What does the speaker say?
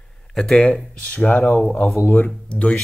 Até chegar ao valor 2.